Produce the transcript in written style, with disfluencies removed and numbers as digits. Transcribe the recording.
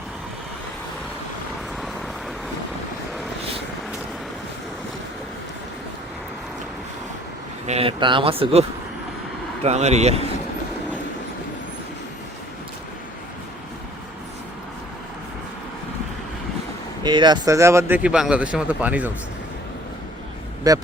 হ্যাঁ, ট্রাম আছে গো, ট্রামের ইয়ে। এই রাস্তা আবার দেখি বাংলাদেশের মতো পানি জমছে। ব্যাপার।